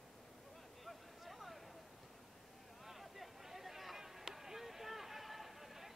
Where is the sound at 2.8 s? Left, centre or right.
Centre.